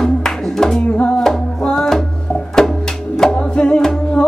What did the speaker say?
Being my wife, loving.